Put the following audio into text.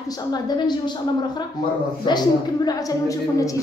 ان شاء الله دابا نجيو ان شاء الله مرة أخرى باش نكملوا عاوتاني ونشوفوا النتيجة.